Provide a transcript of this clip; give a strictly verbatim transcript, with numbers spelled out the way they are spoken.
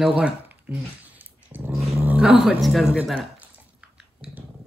怒る。うん。顔を近づけたら。